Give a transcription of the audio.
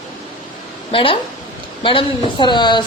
Madam, madam sir.